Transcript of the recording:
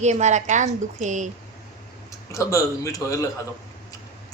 કે મારા કાન દુખે. ખબર, મીઠો એટલે ખાધો.